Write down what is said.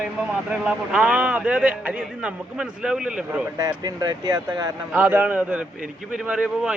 ആ അതെ അതെ, അത് ഇത് നമുക്ക് മനസ്സിലാവില്ലല്ലോ bro. Direct interact ചെയ്യാത്ത കാരണം. അതാണ്, അതെ. എനിക്ക് പെരുമാറിയപ്പോ.